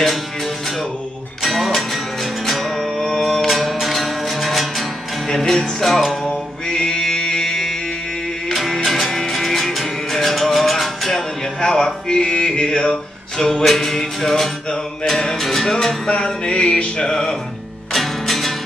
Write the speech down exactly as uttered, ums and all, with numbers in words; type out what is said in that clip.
Feel so wonderful, and it's all real. I'm telling you how I feel. So wake up the members of my nation.